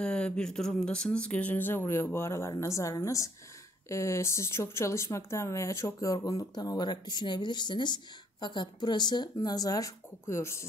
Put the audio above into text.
Bir durumdasınız. Gözünüze vuruyor bu aralar nazarınız. Siz çok çalışmaktan veya çok yorgunluktan olarak düşünebilirsiniz. Fakat burası nazar kokuyor size.